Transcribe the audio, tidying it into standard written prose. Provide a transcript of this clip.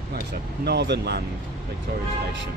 Like I said, Northern Land, Victoria Station.